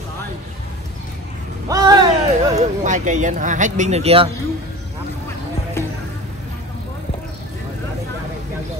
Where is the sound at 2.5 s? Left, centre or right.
Right.